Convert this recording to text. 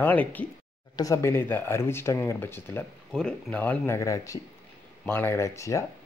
நாளைக்கு சட்டசபையில் இதை அறிவிச்சிட்டாங்கிற பட்சத்தில் ஒரு 4 நகராட்சி மாநகராட்சியாக.